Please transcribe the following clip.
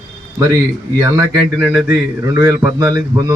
మరి ఈ అన్నా క్యాంటీన్ అనేది 2014 నుంచి 19.